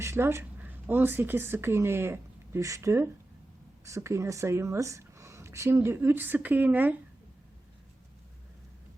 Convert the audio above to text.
Arkadaşlar 18 sık iğneye düştü sık iğne sayımız. Şimdi 3 sık iğne.